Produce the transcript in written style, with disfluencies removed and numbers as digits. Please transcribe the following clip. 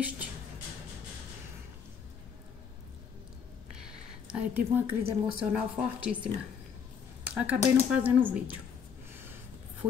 Aí tive uma crise emocional fortíssima. Acabei não fazendo o vídeo. Fui.